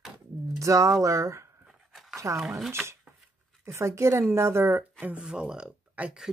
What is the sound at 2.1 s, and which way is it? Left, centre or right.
Speech, right.